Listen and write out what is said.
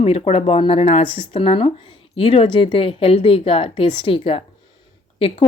మీరు కూడా బాగున్నారని ఆశిస్తున్నాను. ఈరోజైతే హెల్తీగా, టేస్టీగా, ఎక్కువ